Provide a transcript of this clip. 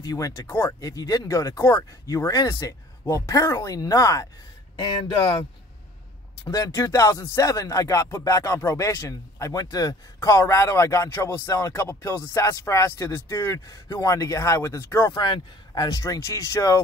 You went to court. If you didn't go to court, you were innocent. Well, apparently not. And then in 2007, I got put back on probation. I went to Colorado. I got in trouble selling a couple pills of sassafras to this dude who wanted to get high with his girlfriend at a string cheese show.